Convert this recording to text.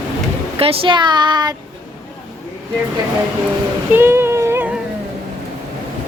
कसे आहात?